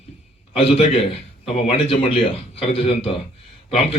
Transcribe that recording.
ಆ ಜೊತೆಗೆ ನಮ್ಮ ವಾಣಿಜ್ಯ ಮಂಡಳಿಯ ಕಾರ್ಯದರ್ಶಿ ಅಂತ ರಾಮಕೃಷ್ಣ.